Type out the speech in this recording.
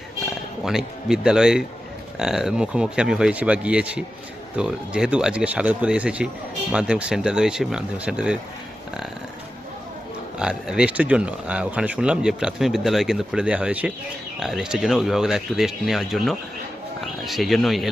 অনেক বিদ্যালয়ের মুখোমুখি আমি হয়েছি বা গিয়েছি। তো যেহেতু আজকে সাগরপুরে এসেছি, মাধ্যমিক সেন্টার রয়েছে, মাধ্যমিক সেন্টারের আর রেস্টের জন্য ওখানে শুনলাম যে প্রাথমিক বিদ্যালয় কিন্তু খুলে দেওয়া হয়েছে রেস্টের জন্য, অভিভাবকরা একটু রেস্ট নেওয়ার জন্য, সেই জন্যই।